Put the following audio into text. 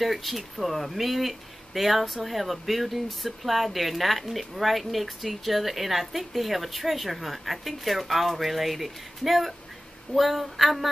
Dirt Cheap for a minute. They also have a building supply. They're not right next to each other, and I think they have a treasure hunt. I think they're all related. Never, well, I might.